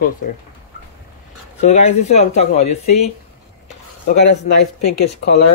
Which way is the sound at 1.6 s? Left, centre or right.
Left.